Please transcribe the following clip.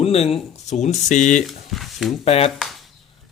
01 04 08